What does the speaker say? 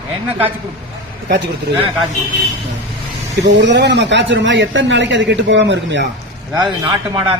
என்ன காய்ச்சி கொடுப்போம். காய்ச்சி கொடுத்துருவீங்க. காய்ச்சி கொடுப்போம். இப்போ ஒரு தடவை நம்ம காய்ச்சறோம்னா எத்தனை நாளைக்கு அது கெட்டு போகாம இருக்குமையா? அதாவது நாட்டு மாடா.